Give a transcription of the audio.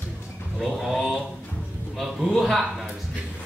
Hello all. Mabuhay! No, I'm just kidding.